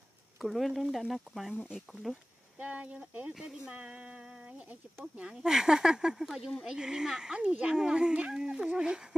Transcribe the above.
Kuv lub lub nram no kuv mam mus ev kuv lub.